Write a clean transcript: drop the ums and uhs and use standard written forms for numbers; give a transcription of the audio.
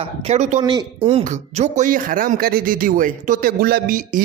ખેડૂતોની ઊંઘ જો કોઈ હરામ કરી દીધી હોય તો તે ગુલાબી.